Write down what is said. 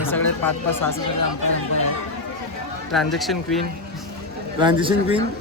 सगळे पाच पाच सहा सहा umpire. Transaction queen. Transition queen.